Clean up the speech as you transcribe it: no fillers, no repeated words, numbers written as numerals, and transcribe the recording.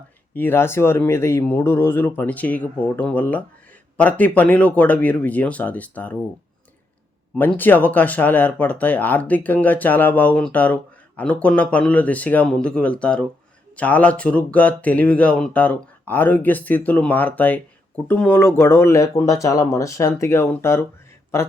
ఈ రాశి వారి మీద ఈ 3 రోజులు పని చేయకపోవటం వల్ల ప్రతి పనిలో కూడా వీరు విజయం సాధిస్తారు. మంచి అవకాశాలు ఏర్పడతాయి. ఆర్థికంగా చాలా బాగుంటారు. అనుకున్న పనుల దిశగా ముందుకు వెళ్తారు. చాలా చురుగ్గా తెలివిగా ఉంటారు. ఆరోగ్య స్థితులు మారతాయి. కుటుంబంలో గొడవలు లేకుండా చాలా మనశ్శాంతిగా ఉంటారు.